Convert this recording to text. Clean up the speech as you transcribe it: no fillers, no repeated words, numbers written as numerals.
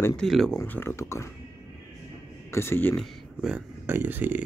Y le vamos a retocar que se llene. Vean, ahí ya se.